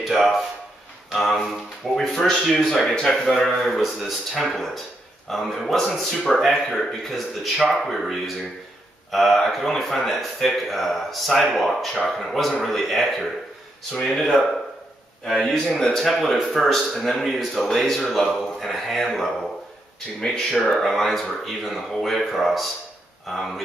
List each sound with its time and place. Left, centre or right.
0.0 s speech: centre
20.7 s speech: centre